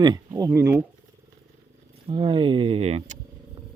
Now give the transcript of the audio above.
นี่ โอ้ มีหนู เฮ้ย